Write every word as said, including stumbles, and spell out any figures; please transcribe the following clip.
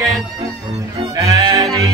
De.